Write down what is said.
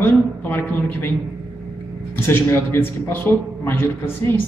Tomara que o ano que vem seja melhor do que esse que passou, mais dinheiro para a ciência.